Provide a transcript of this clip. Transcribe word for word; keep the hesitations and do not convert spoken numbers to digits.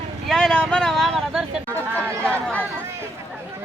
यायला म्हणा आम्हाला दर्शन.